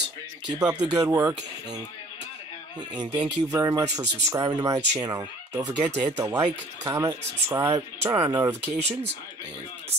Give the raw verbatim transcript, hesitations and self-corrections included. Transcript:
Keep up the good work, and, and thank you very much for subscribing to my channel. Don't forget to hit the like, comment, subscribe, turn on notifications, and